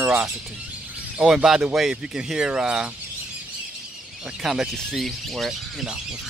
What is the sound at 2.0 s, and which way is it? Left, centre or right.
Speech, centre.